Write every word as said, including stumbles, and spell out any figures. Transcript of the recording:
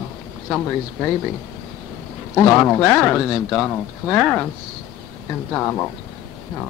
Somebody's baby. Oh, no, Donald. Clarence. Somebody named Donald. Clarence and Donald. No.